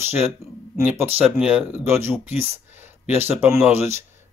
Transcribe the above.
Się niepotrzebnie godził PiS jeszcze pomnożyć.